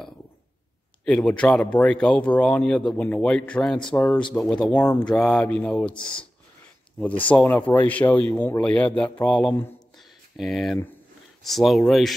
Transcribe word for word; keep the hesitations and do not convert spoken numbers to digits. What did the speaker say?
It would try to break over on you that when the weight transfers, but with a worm drive, you know, it's with a slow enough ratio, you won't really have that problem. And slow ratio.